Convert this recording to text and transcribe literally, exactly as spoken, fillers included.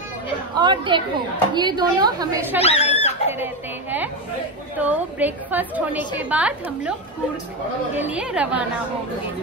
और देखो ये दोनों हमेशा लड़ाई करते रहते हैं। तो ब्रेकफास्ट होने के बाद हम लोग कुर्ग के लिए रवाना होंगे।